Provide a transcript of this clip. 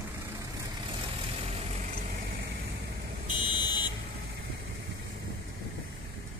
(no speech)